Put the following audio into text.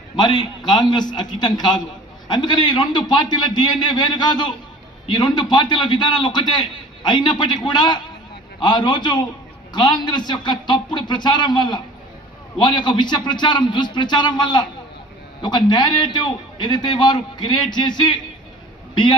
మరి కాంగ్రెస్ అతీతం కాదు. అందుకని ఈ రెండు పార్టీల డిఎన్ఏ వేరు కాదు, ఈ రెండు పార్టీల విధానాలు ఒకటే అయినప్పటికీ కూడా ఆ రోజు కాంగ్రెస్ యొక్క తప్పుడు ప్రచారం వల్ల, వారి యొక్క విష ప్రచారం, దుష్ప్రచారం వల్ల ఒక నేరేటివ్ ఏదైతే వారు క్రియేట్ చేసి.